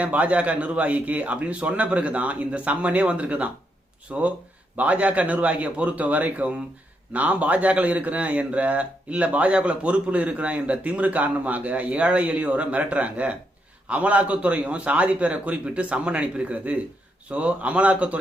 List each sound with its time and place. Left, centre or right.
0.0 s a man's voice: right